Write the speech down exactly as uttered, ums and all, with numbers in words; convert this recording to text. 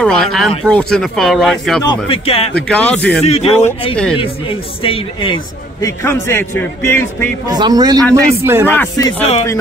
Right and brought in a far right Let's not government. forget The Guardian brought in. Steve is. He comes here to abuse people. Because I'm really and Muslim. Then grasses up. I've been